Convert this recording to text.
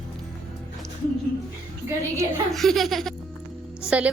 घरी गेला.